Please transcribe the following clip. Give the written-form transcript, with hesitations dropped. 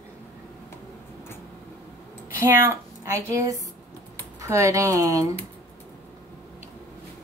Count, I just put in.